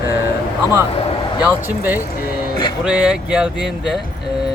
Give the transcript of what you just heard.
Ama Yalçın Bey buraya geldiğinde